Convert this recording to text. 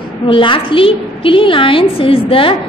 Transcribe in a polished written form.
Lastly, cleanliness is the